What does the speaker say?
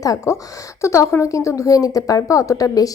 থাকো তো তখনও কিন্তু ধুয়ে নিতে পারবে, অতটা বেশি।